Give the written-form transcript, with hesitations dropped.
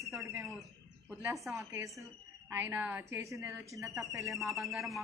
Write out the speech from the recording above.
తోటి మేము వదిలేస్తాం ఆ కేసు. ఆయన చేసింది ఏదో చిన్న తప్పేలే, మా బంగారం.